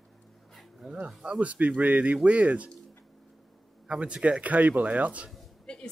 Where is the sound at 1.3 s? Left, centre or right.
Right.